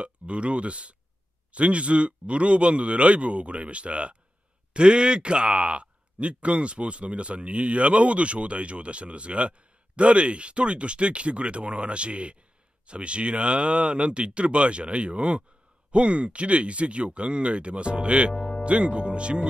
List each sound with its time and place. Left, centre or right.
0.0 s a man's voice: right